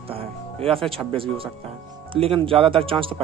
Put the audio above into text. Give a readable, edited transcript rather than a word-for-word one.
है या फिर 26 भी हो सकता है, लेकिन ज़्यादातर चांस तो।